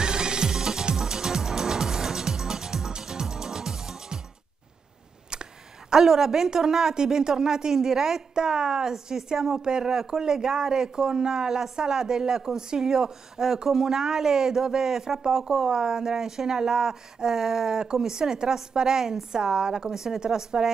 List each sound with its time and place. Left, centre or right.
0.0 s music: centre
5.3 s a woman's voice: centre